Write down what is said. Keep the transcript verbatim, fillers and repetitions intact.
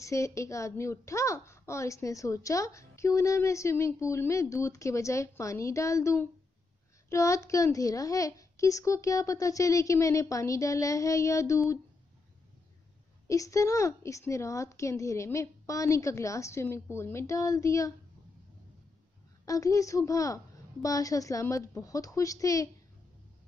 से एक आदमी उठा और इसने सोचा, क्यों ना मैं स्विमिंग पूल में दूध के बजाय पानी डाल दूं। रात का अंधेरा है, किसको क्या पता चले कि मैंने पानी डाला है या दूध। इस तरह इसने रात के अंधेरे में पानी का glass swimming pool में डाल दिया। अगली सुबह बादशाह सलामत बहुत खुश थे।